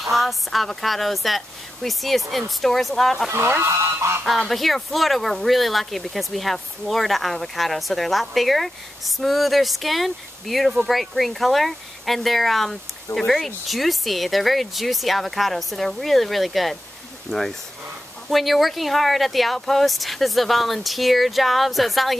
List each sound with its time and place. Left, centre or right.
0.0 s speech: centre
3.6 s speech: right
4.4 s speech: centre